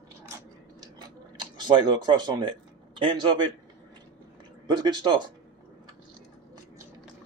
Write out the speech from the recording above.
Slight little crust on the ends of it, but it's good stuff.